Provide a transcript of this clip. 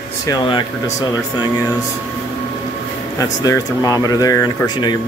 See how accurate this other thing is. That's their thermometer there, and of course, you know, your